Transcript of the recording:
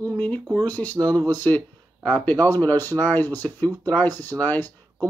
Um mini curso ensinando você a pegar os melhores sinais, você filtrar esses sinais, como